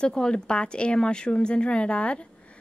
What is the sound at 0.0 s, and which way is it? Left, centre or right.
A woman's voice, centre.